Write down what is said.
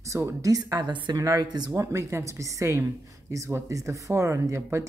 So these are the similarities. What makes them to be same is what is the fur on their body.